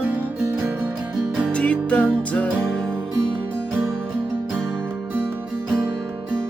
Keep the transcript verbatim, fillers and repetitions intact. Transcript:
ที่ตั้งใจ